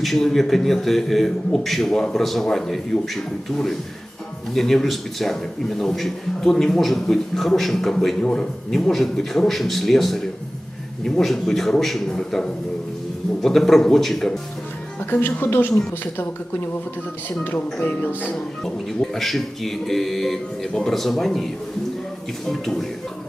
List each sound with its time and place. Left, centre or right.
0.0 s a man's voice: centre
4.5 s a man's voice: centre
15.2 s speech: left
17.2 s speech: left
19.1 s a man's voice: centre